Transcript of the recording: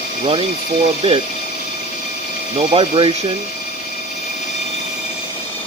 Running for a bit. No vibration.